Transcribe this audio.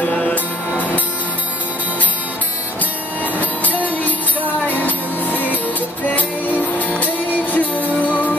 Anytime you feel the pain, they do.